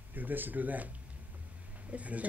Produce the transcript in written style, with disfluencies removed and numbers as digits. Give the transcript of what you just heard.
Do this or do that. And there's